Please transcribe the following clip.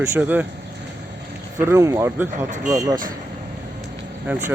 Köşede fırın vardı, hatırlarlar. Hemşehriler.